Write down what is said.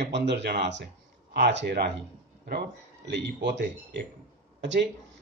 15 જણા હશે. આ છે રાહી, બરાબર? એટલે એ પોતે એક. પછી.